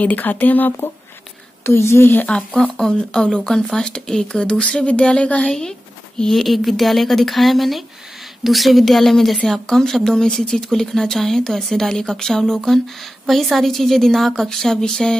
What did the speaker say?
ये दिखाते हैं हम आपको। तो ये है आपका अवलोकन फर्स्ट, एक दूसरे विद्यालय का है ये एक विद्यालय का दिखाया मैंने। दूसरे विद्यालय में जैसे आप कम शब्दों में इसी चीज को लिखना चाहें तो ऐसे डालिए कक्षा अवलोकन, वही सारी चीजें, दिनांक, कक्षा, विषय।